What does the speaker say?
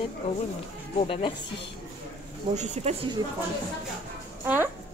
Oh oui, bon, ben merci. Bon, je sais pas si je vais prendre. Hein?